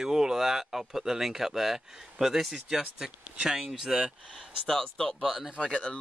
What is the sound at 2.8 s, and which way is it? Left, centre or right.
Speech, centre.